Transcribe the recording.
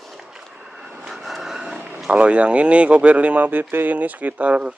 Kalau yang ini Kober 5 BP ini sekitar